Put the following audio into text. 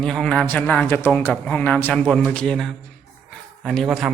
นี่ห้องน้ำชั้นล่างจะตรงกับห้องน้ำชั้นบนเมื่อกี้นะครับ อันนี้ก็ทำ